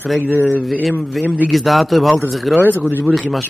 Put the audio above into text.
פרעגט די ואם דיגז דעתו, אויב האלט ער זיך גרויס, הקדוש ברוך הוא.